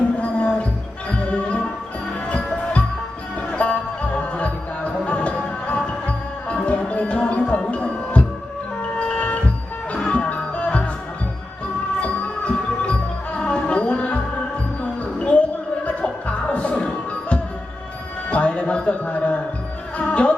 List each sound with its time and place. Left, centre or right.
0.0 s music: left
3.6 s music: left
11.9 s music: left
15.2 s music: left
18.3 s a sound: left
20.0 s music: left